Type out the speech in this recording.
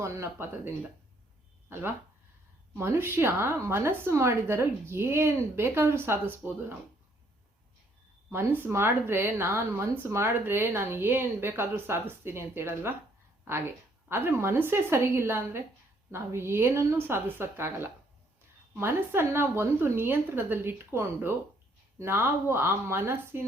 ಅನ್ನೋ ಪದದಿಂದ ಅಲ್ವಾ? ಮನುಷ್ಯ ಮನಸ್ಸು ಮಾಡಿದರೆ ಏನು ಬೇಕಾದರೂ ಸಾಧಿಸ್ಬೋದು. ನಾವು ಮನಸ್ಸು ಮಾಡಿದ್ರೆ, ನಾನು ಮನಸ್ಸು ಮಾಡಿದ್ರೆ ನಾನು ಏನು ಬೇಕಾದರೂ ಸಾಧಿಸ್ತೀನಿ ಅಂತ ಹೇಳಲ್ವಾ? ಹಾಗೆ. ಆದರೆ ಮನಸ್ಸೇ ಸರಿಗಿಲ್ಲ ಅಂದರೆ ನಾವು ಏನನ್ನೂ ಸಾಧಿಸೋಕ್ಕಾಗಲ್ಲ. ಮನಸ್ಸನ್ನು ಒಂದು ನಿಯಂತ್ರಣದಲ್ಲಿಟ್ಕೊಂಡು ನಾವು ಆ ಮನಸ್ಸಿನ.